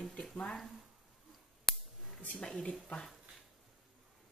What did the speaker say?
Tikman. Kasi mainit pa.